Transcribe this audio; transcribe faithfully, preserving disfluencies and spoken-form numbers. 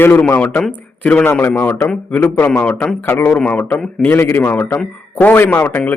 வேலூர் மாவட்டம், திருவண்ணாமலை மாவட்டம், விழுப்புரம் மாவட்டம், கடலூர் மாவட்டம், நீலகிரி மாவட்டம், கோவை மாவட்டங்களுக்கு.